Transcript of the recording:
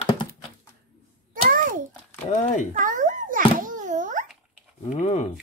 Ơi. Ơi. Con đứng dậy nữa. Ừ.